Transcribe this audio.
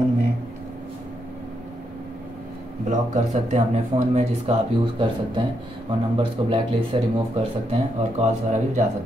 में ब्लॉक कर सकते हैं अपने फ़ोन में, जिसका आप यूज़ कर सकते हैं और नंबर्स को ब्लैक लिस्ट से रिमूव कर सकते हैं और कॉल्स वगैरह भी जा सकते हैं।